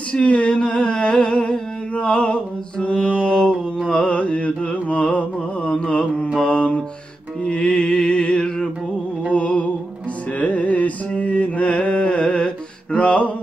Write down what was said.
Sesine razı olaydım aman aman, bir bu sesine razı.